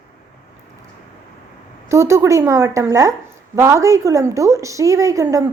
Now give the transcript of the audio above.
Thoothukudi மாவட்டம்ல Vagaikulam to Srivaikuntam